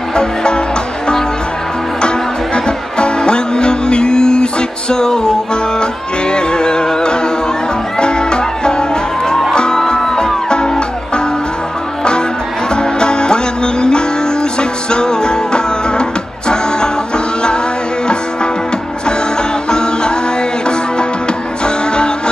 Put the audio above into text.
When the music's over, yeah. When the music's over, turn out the lights, turn out the lights, turn out the